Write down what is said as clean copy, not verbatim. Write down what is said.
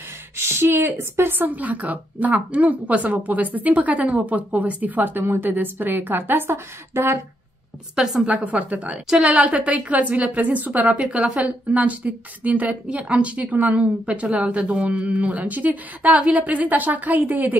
Și sper să-mi placă. Da, nu pot să vă povestesc. Din păcate nu vă pot povesti foarte multe despre cartea asta, dar sper să-mi placă foarte tare. Celelalte trei cărți vi le prezint super rapid, că la fel n-am citit dintre... Am citit una, nu pe celelalte două nu le-am citit, dar vi le prezint așa ca idee de